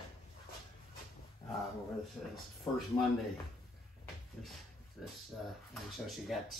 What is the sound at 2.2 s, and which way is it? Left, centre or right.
Speech, centre.